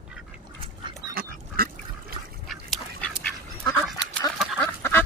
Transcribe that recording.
(no speech)